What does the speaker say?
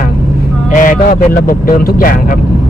แอร์ก็เป็นระบบเดิมทุกอย่างครับ